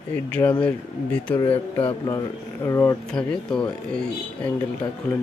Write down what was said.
এই ড্রামের ভিতরে একটা আপনার রড থাকে, তো এই অ্যাঙ্গেলটা খুলে।